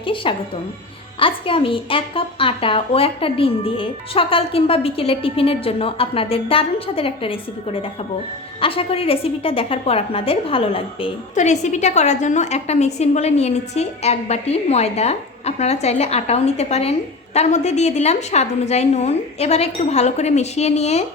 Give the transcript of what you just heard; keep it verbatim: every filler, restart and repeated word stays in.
স্বাগতম। আজকে আমি এক কাপ আটা ও একটা ডিম দিয়ে সকাল কিংবা বিকেলের টিফিনের জন্য আপনাদের দারুণ স্বাদের একটা রেসিপি করে দেখাবো। আশা করি রেসিপিটা দেখার পর আপনাদের ভালো লাগবে। তো রেসিপিটা করার জন্য একটা মিক্সিং বলে নিয়ে নিচ্ছি এক বাটি ময়দা, আপনারা চাইলে আটাও নিতে পারেন। তার মধ্যে দিয়ে দিলাম স্বাদ অনুযায়ী নুন। এবার একটু ভালো করে মিশিয়ে নিয়ে।